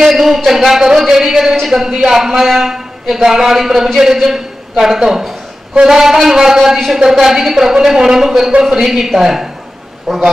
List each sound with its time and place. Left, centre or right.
0.0 s a man's voice: centre